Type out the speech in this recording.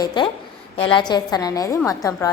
అయితే ఎలా చేస్తాననేది మొత్తం.